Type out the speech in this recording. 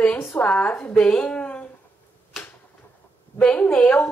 Bem suave, bem, bem neutro.